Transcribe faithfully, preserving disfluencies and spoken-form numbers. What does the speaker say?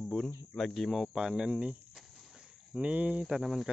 Kebun lagi mau panen nih. Ini tanaman.